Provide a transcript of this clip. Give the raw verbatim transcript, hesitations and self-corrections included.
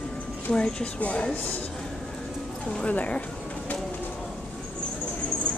Where I just was, over there.